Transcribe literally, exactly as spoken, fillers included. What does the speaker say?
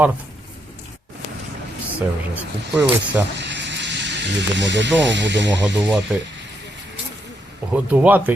Все, вже скупилися. Їдемо додому, будемо годувати. Готувати.